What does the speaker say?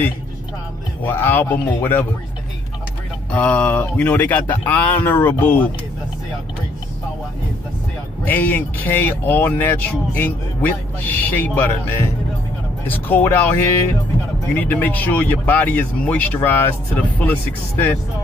Or album or whatever. You know, they got the honorable A&K All Natural Inc. with shea butter, man. It's cold out here. You need to make sure your body is moisturized to the fullest extent.